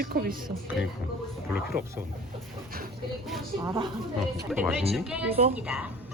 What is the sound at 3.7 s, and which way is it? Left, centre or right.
Speech, centre.